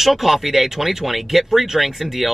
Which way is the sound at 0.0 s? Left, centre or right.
Centre.